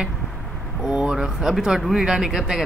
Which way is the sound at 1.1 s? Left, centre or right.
Centre.